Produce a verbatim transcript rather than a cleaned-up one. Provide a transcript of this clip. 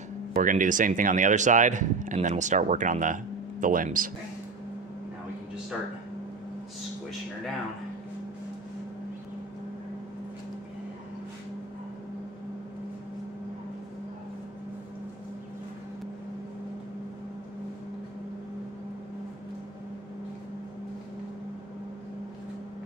We're gonna do the same thing on the other side, and then we'll start working on the, the limbs. Now we can just start squishing her down.